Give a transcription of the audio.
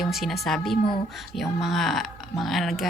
Yung sinasabi mo, yung mga.